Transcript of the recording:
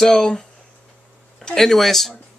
So, anyways.